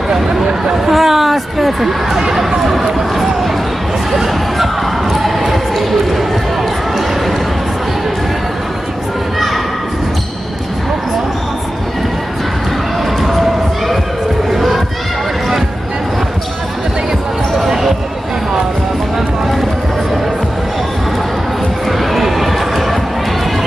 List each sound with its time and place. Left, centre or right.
0.1 s speech: right
0.9 s speech: centre
2.2 s speech: centre
4.1 s music: centre
5.1 s speech: centre
13.2 s crowd: centre
14.5 s children playing: centre
22.1 s a sound: centre